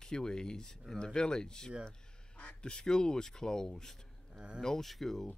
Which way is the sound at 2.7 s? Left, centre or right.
Centre.